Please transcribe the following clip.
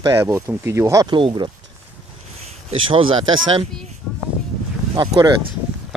El voltunk így jó, 6 ló ugrott. És hozzáteszem, akkor 5.